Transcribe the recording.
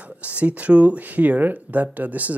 See through here that this is